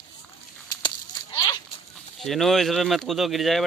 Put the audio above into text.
चीनू इसमें मत कूदो, गिर जाएगा।